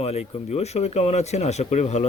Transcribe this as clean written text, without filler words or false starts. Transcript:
আলাইকুম ভিউয়ার, সবাই কেমন আছেন? আশা করি ভালো।